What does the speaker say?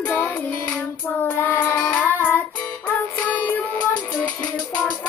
Going polite. I'll tell you 1, 2, 3, 4,